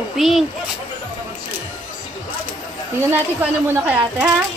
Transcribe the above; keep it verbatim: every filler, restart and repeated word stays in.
Pink. Tingnan natin kung ano muna kay ate, ha?